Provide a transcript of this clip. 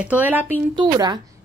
Esto de la pintura.